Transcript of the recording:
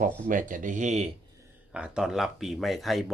พ่อคุณแม่จะได้เฮ ต้อนรับปีใหม่ไทย